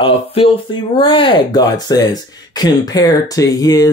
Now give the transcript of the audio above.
A filthy rag, God says, compared to